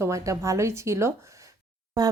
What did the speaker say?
সময়টা ভালোই ছিল।